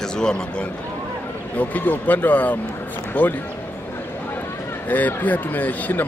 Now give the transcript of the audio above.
Mchezo wa magongo. Na ukija upande wa futboli pia tumeshinda.